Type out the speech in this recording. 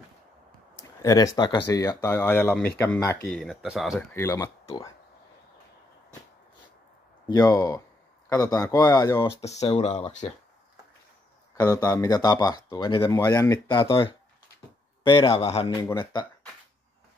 Edestakaisin tai ajella mihinkään mäkiin, että saa se ilmattua. Joo. Katsotaan koeajoa sitten seuraavaksi ja katsotaan, mitä tapahtuu. Eniten mua jännittää toi perä vähän niin kuin, että.